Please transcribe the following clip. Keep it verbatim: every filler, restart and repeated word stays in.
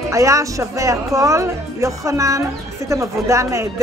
היה שווה הכל. יוחנן, עשיתם עבודה נהדרת.